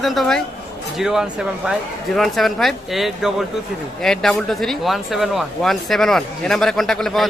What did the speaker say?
দেন তো ভাই। 0175 0175 8223 8223 171। 171। এই নাম্বারে কন্ট্যাক্ট করলে পাওয়া।